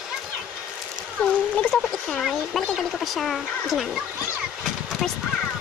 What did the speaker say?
May gusto akong i-try. Balik kagabi ko pa siya ginamit. First.